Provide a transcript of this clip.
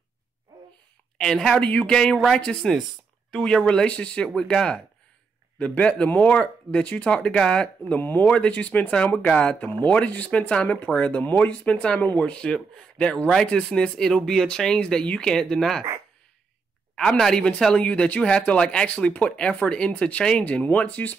And how do you gain righteousness? Through your relationship with God. The more that you talk to God, the more that you spend time with God, the more that you spend time in prayer, the more you spend time in worship, that righteousness, it'll be a change that you can't deny. I'm not even telling you that you have to like actually put effort into changing. Once you